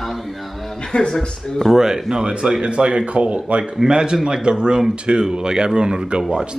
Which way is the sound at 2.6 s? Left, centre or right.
Right.